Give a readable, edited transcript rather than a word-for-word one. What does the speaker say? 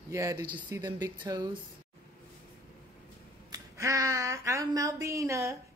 Yeah, did you see them big toes? Hi, I'm Malvina.